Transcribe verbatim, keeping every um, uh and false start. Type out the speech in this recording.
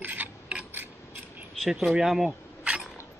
Se troviamo.